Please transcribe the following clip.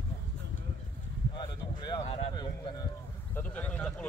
Are duc ia, o mână. Dar duc pe acolo.